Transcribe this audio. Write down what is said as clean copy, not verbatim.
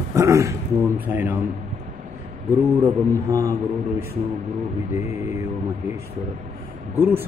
ಓಂ ಸಾಯಿರಾಮ್. ಗುರುರ ಬ್ರಹ್ಮ ಗುರುರ್ ವಿಷ್ಣು ಗುರು ದೇವ ಮಹೇಶ್ವರ ಗುರು.